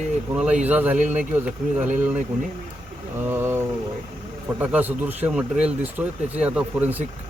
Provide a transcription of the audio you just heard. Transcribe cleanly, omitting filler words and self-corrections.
कोणाला इजा झालेली नाही किंवा जखमी झालेलं नाही कोणी. फटाका सदृश्य मटेरियल दिसतोय, त्याची आता फोरेन्सिक.